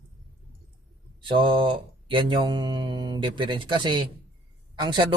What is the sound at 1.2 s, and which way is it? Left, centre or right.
Speech, right.